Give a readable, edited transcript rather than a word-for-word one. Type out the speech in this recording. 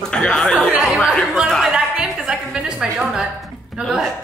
I got it. Okay, you want to play that game? Because I can finish my donut. No, go ahead.